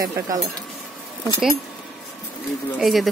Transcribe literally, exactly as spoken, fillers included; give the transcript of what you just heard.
একটা কালার। ওকে, এই যে।